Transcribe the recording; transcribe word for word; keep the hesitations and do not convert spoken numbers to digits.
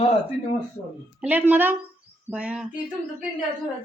हा, तिने मस्त. लेत मदा बाया. ती तुमचं पिंड्या थोडं.